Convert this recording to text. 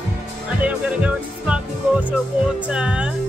I think I'm going to go into sparkling water.